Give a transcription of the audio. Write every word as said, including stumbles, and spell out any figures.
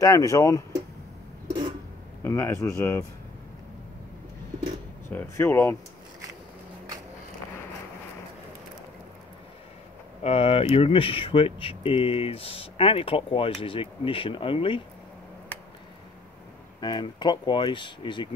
Down is on, and that is reserve. So fuel on. Uh, your ignition switch is anti-clockwise is ignition only, and clockwise is ignition.